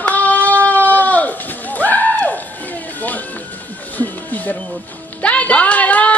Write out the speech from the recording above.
Пидор вот. Дай, дай, дай!